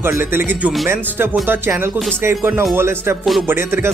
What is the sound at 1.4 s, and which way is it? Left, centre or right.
Speech, right.